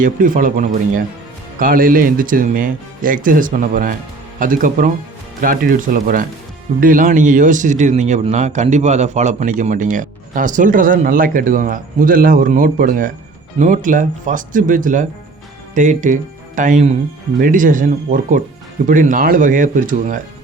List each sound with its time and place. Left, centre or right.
0.0 s speech: right